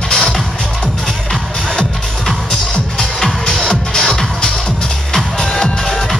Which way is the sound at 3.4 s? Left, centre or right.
Left.